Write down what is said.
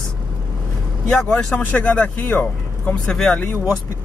E agora estamos chegando aqui, ó. Como você vê ali, o Hospital.